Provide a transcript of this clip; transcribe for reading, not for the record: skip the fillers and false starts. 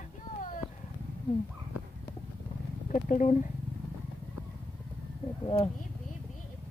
Katlo na.